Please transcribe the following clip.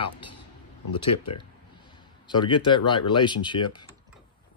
Out on the tip there. So to get that right relationship,